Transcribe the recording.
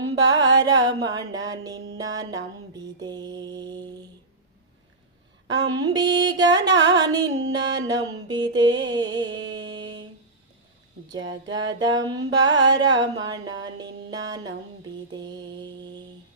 ರಮಣ ನಿನ್ನ ನಂಬಿದೆ, ಅಂಬಿಗ ನಿನ್ನ ನಂಬಿದೆ, ಜಗದಂಬ ರಮಣ ನಿನ್ನ ನಂಬಿದೆ.